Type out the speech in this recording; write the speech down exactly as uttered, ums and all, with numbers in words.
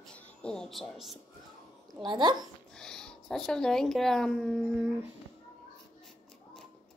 Inače se gleda. Sad ću da igram.